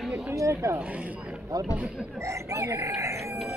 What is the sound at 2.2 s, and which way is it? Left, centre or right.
Speech, right.